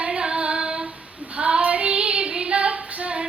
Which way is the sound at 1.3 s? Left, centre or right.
Right.